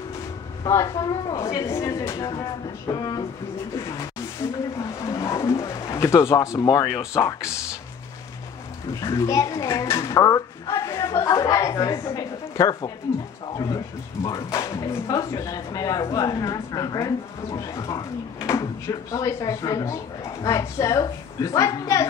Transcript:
Oh, it's one more. You see the scissors, Get those awesome Mario socks. Getting there. Oh, what is this? Careful. Delicious mild. If it's poster, then it's made out of what? In a restaurant, right? Chips. Oh, wait, sorry. All right, so what does